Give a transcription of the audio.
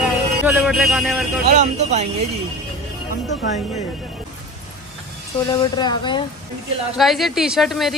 छोले भटूरे खाने वर्कआउट। अरे हम तो खाएंगे जी, हम तो खाएंगे। छोले भटूरे आ गए हैं। गाइस ये टी शर्ट मेरी।